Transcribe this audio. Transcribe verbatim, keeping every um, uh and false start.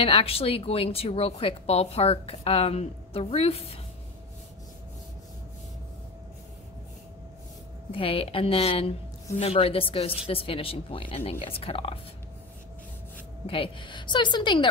I'm actually going to real quick ballpark um, the roof. Okay, and then remember this goes to this vanishing point and then gets cut off. Okay, so I have something that